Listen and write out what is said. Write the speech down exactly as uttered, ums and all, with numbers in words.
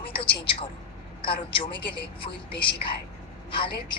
নিয়মিত চেঞ্জ করো, কারণ জমে গেলে ফুয়েল বেশি খায়। হালের।